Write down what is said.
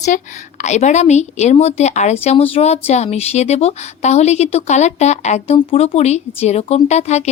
এবার আমি এর মধ্যে আরেক চামচ রুহ আফজা মিশিয়ে দেব, তাহলে কিন্তু কালারটা একদম পুরোপুরি যেরকমটা থাকে।